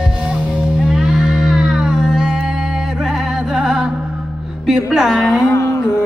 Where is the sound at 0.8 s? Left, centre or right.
Centre.